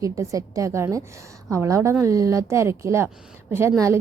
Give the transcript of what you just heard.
ഇട്ട് സെറ്റാക്കാണ്. അവളവിടെ നല്ല തിരക്കിലാണ്. പക്ഷെ എന്നാലും.